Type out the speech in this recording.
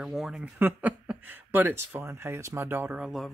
Warning. But it's fun. Hey, it's my daughter. I love